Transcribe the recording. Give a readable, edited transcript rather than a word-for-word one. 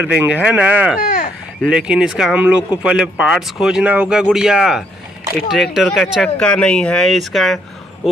देंगे, है ना? लेकिन इसका हम लोग को पहले पार्ट्स खोजना होगा गुड़िया। एक ट्रैक्टर का चक्का नहीं है, इसका।